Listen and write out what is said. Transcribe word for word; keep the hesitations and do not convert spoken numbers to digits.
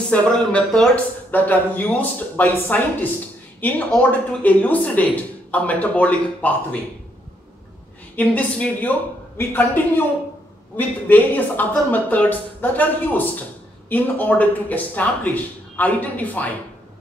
Several methods that are used by scientists in order to elucidate a metabolic pathway. In this video, we continue with various other methods that are used in order to establish, identify